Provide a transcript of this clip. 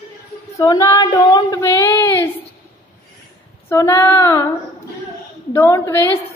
Sona, don't waste. Sona, don't waste.